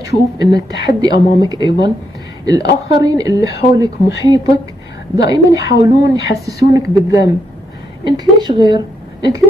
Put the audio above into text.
أشوف أن التحدي أمامك أيضا، الآخرين اللي حولك محيطك دائما يحاولون يحسسونك بالذنب، أنت ليش غير؟ أنت.